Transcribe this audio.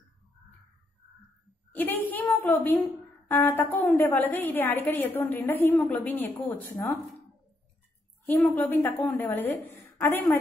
ఇది హీమోగ్లోబిన్ తక్కువ ఉండే వాళ్ళకి ఇది అడికడి ఎత్తుంటే హీమోగ్లోబిన్ ఎక్కువ వచ్చును. హీమోగ్లోబిన్ తక్కువ ఉండే వాళ్ళకి అదే మరి.